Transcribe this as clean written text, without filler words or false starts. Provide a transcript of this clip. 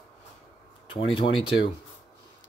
2022.